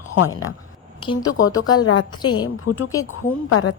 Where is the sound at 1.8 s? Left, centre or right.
Left.